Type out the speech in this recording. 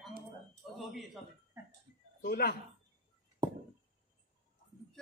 16।